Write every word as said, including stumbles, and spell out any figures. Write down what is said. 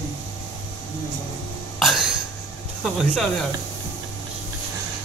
怎么笑这样？